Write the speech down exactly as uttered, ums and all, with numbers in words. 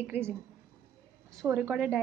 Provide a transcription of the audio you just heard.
Decreasing. So recorded.